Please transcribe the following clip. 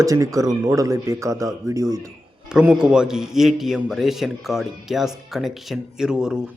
ಸಾರ್ವಜನಿಕರು ನೋಡಲೇಬೇಕಾದ ವಿಡಿಯೋ ಇದು. ಪ್ರಮುಖವಾಗಿ ATM, ration card, gas connection ಇರುವವರು.